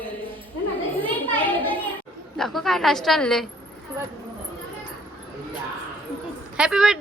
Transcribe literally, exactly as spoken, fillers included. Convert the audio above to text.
दाखव काय नाश्ता आणले. Happy birthday.